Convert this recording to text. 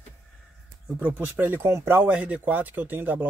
Eu propus para ele comprar o RD4 que eu tenho da